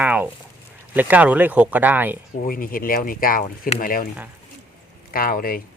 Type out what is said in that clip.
9เลข9หรือเลข6ก็ได้ อุ้ยนี่เห็นแล้วนี่9นี่ขึ้นมาแล้วนี่ อ่ะ 9เลย